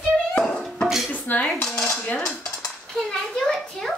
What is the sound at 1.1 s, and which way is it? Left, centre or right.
Dishes, left.